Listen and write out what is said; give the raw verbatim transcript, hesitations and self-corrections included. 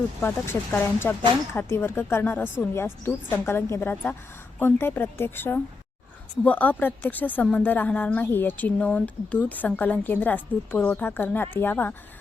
उत्पादक शेतकऱ्यांच्या बँक खाती वर्ग करणार असून यास दूध संकलन केंद्राचा कोणताही प्रत्यक्ष व अप्रत्यक्ष संबंध राहणार नाही, याची नोंद दूध संकलन केंद्रास दूध पुरवठा करण्यात यावा.